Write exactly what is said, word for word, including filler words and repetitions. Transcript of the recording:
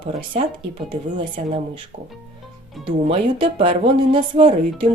Поросят і подивилася на мишку. Думаю, тепер вони не сваритимуть.